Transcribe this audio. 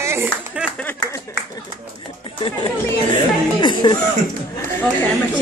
Okay.